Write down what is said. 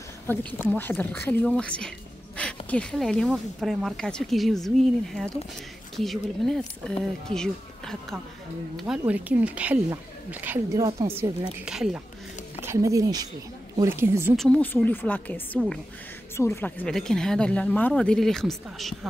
قلت لكم واحد الرخا اليوم أختي كيخلع اليوم في البريمارك. عرفتو كيجيو زوينين هادو، كيجيو البنات كيجيو هكا طوال، ولكن الكحله الكحل ديروا attention البنات، الكحله الكحل ما دايرينش فيه، ولكن هزو نتوما وسولوا في la caisse، سولوا في la caisse بعدا. كاين هذا ال marron دايرين ليه 15.